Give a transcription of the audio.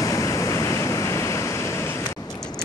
(no speech)